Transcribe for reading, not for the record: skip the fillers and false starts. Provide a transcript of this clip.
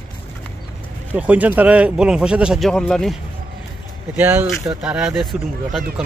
তো কইনচান তারা বলং পয়সা দিয়ে সাহায্য করলানি? এতিয়া তারা যে ছোটো মোটো একটা দোকান।